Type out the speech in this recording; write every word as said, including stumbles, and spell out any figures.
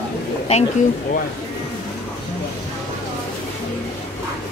Thank you.